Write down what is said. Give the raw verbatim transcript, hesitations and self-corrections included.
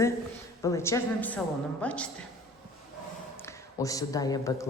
Величезним салоном, бачите? Ось сюди я би.